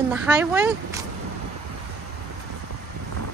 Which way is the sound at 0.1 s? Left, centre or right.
Centre.